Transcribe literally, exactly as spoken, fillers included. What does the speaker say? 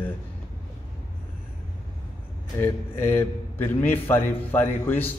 È, è per me fare, fare questo.